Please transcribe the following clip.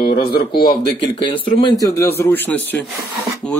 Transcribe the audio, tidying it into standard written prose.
Роздрукував декілька інструментів для зручності.